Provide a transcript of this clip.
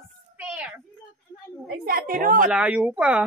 Stair. Ay, si Ate Oh, malayo pa.